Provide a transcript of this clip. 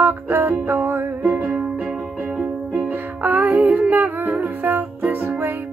Lock the door. I've never felt this way.